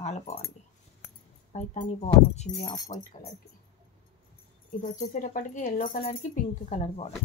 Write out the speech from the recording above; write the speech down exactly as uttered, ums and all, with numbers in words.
చాలా బాగుంది. పైథానీ బార్డర్ వచ్చింది ఆఫ్ వైట్ కలర్కి. ఇది వచ్చేసేటప్పటికి ఎల్లో కలర్కి pink colour border.